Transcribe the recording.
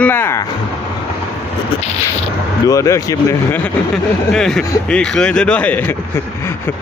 น่ะ ดูเด้อคลิปเนี่ย นี่เคยจะด้วย